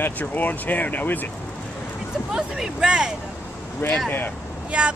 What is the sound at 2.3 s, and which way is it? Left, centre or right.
Speech, centre.